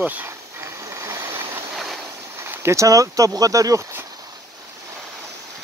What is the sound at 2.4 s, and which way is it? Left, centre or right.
Speech, right.